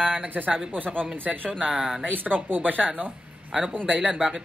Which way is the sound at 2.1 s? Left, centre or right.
Right.